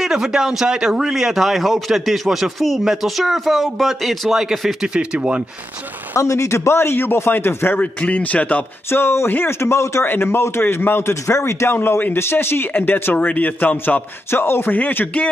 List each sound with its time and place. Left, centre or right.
0.0 s speech: centre
6.1 s speech: left
7.8 s a man's voice: left
8.9 s speech: left
10.0 s a man's voice: left
14.3 s a man's voice: left
14.8 s a man's voice: left